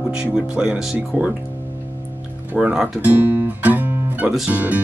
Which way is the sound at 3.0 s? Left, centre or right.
Right.